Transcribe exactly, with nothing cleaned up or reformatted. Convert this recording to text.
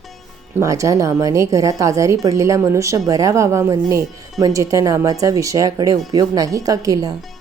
माझ्या नामाने घरात आजारी पडलेला मनुष्य बरा व्हावा म्हणणे म्हणजे त्या नामाचा विषयाकडे उपयोग नाही का केला?